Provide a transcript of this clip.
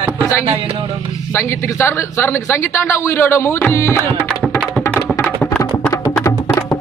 சங்கீத்துக்கு சரணுக்கு சங்கீத்தாண்டா உயிரோட மூச்சு.